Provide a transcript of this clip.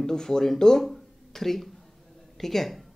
4 into 3, ठीक है।